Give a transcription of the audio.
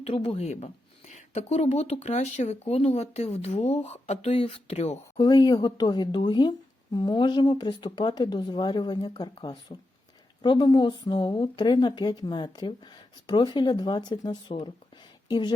Трубогиба. Таку роботу краще виконувати вдвох, а то і втрьох. Коли є готові дуги, можемо приступати до зварювання каркасу. Робимо основу 3 на 5 метрів з профіля 20 на 40. І вже